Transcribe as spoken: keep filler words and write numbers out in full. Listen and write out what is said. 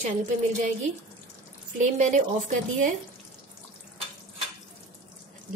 Channel पे मिल जाएगी। Flame मैंने ऑफ कर दी है।